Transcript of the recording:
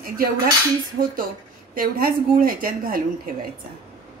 जेवढा किस होतो तेवढाच गूळ ह्याच्यात घालून ठेवायचा.